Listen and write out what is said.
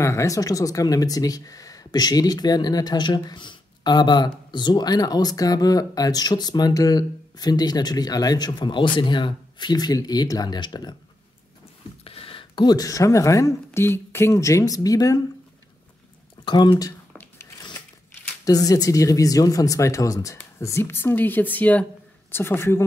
Reißverschlussausgaben, damit sie nicht beschädigt werden in der Tasche. Aber so eine Ausgabe als Schutzmantel finde ich natürlich allein schon vom Aussehen her viel, viel edler an der Stelle. Gut, schauen wir rein. Die King James Bibel kommt, das ist jetzt hier die Revision von 2017, die ich jetzt hier zur Verfügung